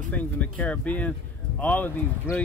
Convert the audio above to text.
Things in the Caribbean, all of these brilliant.